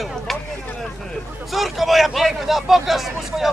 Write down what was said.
Córko moja piękna, pokaż mu swoją.